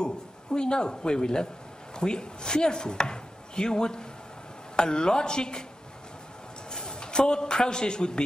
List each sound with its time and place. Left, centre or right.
0.0 s a woman's voice: centre
6.7 s a man's voice: centre